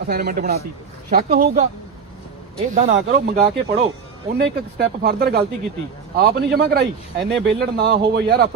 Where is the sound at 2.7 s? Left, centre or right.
Right.